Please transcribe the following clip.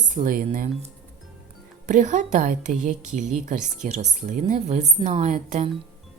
Рослини. Пригадайте, які лікарські рослини ви знаєте.